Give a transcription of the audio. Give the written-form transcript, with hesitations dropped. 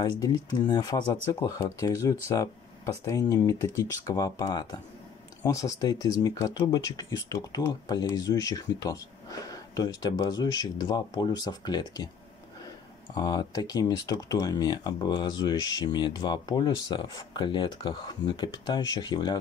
Разделительная фаза цикла характеризуется построением митотического аппарата. Он состоит из микротрубочек и структур, поляризующих митоз, то есть образующих два полюса в клетке. Такими структурами, образующими два полюса в клетках млекопитающих, являются